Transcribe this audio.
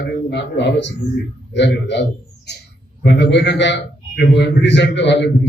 నాకు కూడా ఆలోచన ఉంది, నేను కాదు. పంట పోయినాక రేపు ఎంపీటీసీ అంటే వాళ్ళు ఎంపీటీసీ.